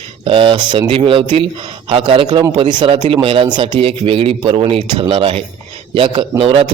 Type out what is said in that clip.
संधी मिळवतील. हा कार्यक्रम परिसरातील महिलांसाठी एक वेगळी पर्वणी ठरणार आहे. या नवरात्री.